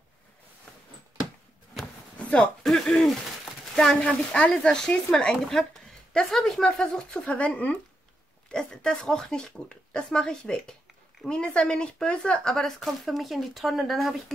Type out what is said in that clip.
So, dann habe ich alle Sachets mal eingepackt. Das habe ich mal versucht zu verwenden. Das roch nicht gut. Das mache ich weg. Mine sei mir nicht böse, aber das kommt für mich in die Tonne. Dann habe ich